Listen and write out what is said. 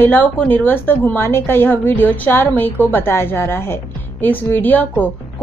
महिलाओं को निर्वस्त्र घुमाने का यह वीडियो 4 मई को बताया जा रहा है। इस वीडियो को।